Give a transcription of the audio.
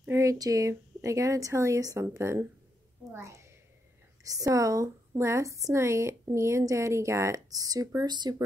Alright, G, I gotta tell you something. What? So, last night, me and Daddy got super, super